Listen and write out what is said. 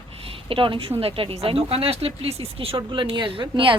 এটা অনেক সুন্দর একটা ডিজাইন। দোকানে আসলে প্লিজ স্ক্রিনশটগুলো নিয়ে আসবেন। নিয়ে।